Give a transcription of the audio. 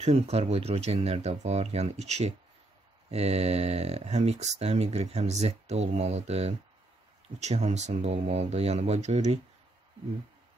Bütün karbohidrogenlərdə var. Yəni 2 həm X-də, həm Y, həm Z-də olmalıdır. 2 hamısında olmalıdır. Yəni bax görürük.